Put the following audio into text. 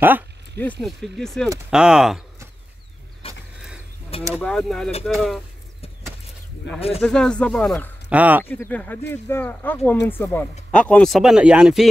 ها؟ يسند في الجسم. إحنا لو قعدنا على ده، إحنا ده زي الزبانخ. كده فيها حديد، ده أقوى من الزبانخ. أقوى من الصبانة يعني في.